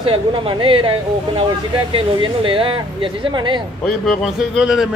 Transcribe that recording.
De alguna manera, o con la bolsita que el gobierno le da, y así se maneja. Oye, pero con $6 me